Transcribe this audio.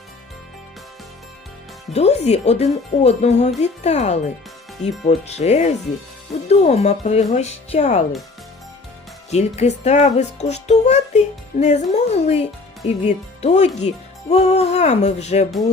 Друзі один одного вітали і по черзі вдома пригощали. Тільки страви скуштувати не змогли і відтоді ворогами вже були.